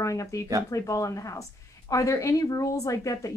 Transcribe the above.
Growing up that you couldn't play ball in the house. Are there any rules like that that